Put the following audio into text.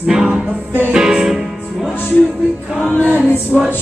Not a phase, it's what you become and it's what